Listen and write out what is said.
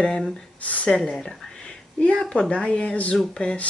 Krem z selera. Ja podaję zupę.